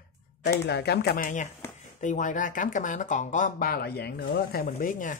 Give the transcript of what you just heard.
Đây là cám Kama nha. Thì ngoài ra cám Kama nó còn có ba loại dạng nữa theo mình biết nha.